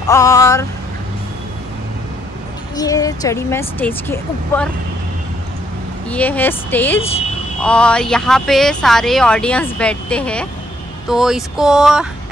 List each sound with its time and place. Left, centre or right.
0.0 s speech: centre
2.7 s speech: centre
6.0 s speech: centre
7.0 s speech: centre
7.6 s speech: centre